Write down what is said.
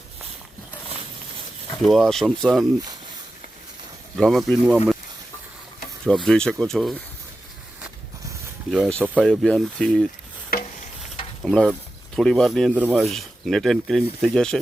જો આ શમશાન રામાપીરનું આ જો આપ જોઈ શકો છો. જો આ સફાઈ અભિયાનથી હમણાં થોડી વારની અંદરમાં જ net and clean થઈ જશે.